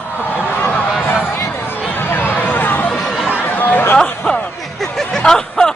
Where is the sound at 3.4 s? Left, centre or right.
Left.